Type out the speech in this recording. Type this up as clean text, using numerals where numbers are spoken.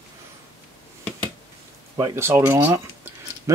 Wake the soldering iron up.